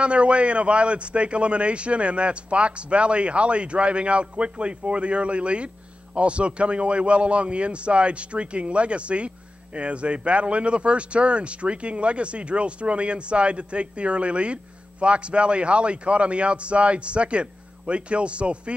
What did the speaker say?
On their way in a Violet Stake elimination, and that's Fox Valley Holly driving out quickly for the early lead. Also coming away well along the inside, Streaking Legacy, as they battle into the first turn. Streaking Legacy drills through on the inside to take the early lead. Fox Valley Holly caught on the outside second. Lake Hills Sophia.